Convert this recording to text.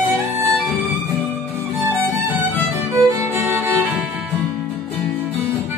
(no speech)